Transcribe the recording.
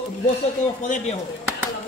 Vos sé que vos podés, viejo.